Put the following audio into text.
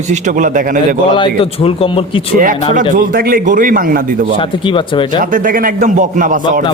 বৈশিষ্ট্যগুলো দেখেন, এই যে গলায় তো ঝোল কম্বল কিছু নাই, 100টা ঝোল থাকলে গরুই মাংনা দিয়ে দেবো। সাথে কি বাচ্চা ভাই এটা? সাথে দেখেন একদম বকনা বাচ্চা।